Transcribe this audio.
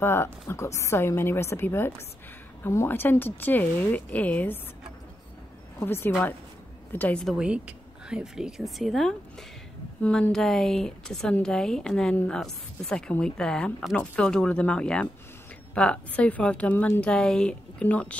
But I've got so many recipe books, and what I tend to do is obviously write the days of the week. Hopefully you can see that. Monday to Sunday, and then that's the second week there. I've not filled all of them out yet, but so far I've done Monday, gnocchi.